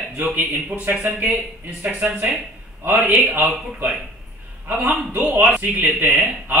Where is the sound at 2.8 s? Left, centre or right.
Right.